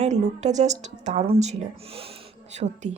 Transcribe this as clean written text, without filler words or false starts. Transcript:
লুকটা জাস্ট দারুণ ছিল সত্যি।